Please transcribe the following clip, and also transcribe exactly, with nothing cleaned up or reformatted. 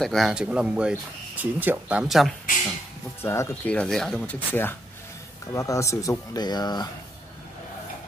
Tại cửa hàng chỉ có là mười chín triệu tám trăm, mức giá cực kỳ là rẻ cho một chiếc xe các bác uh, sử dụng để uh,